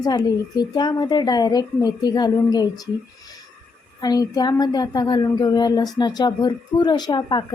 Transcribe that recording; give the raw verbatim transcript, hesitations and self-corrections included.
झाली की त्यामध्ये डायरेक्ट मेथी घालून घ्यायची आणि त्यामध्ये आता घालून घेऊया लसणाच्या भरपूर अशा पाकळ्या.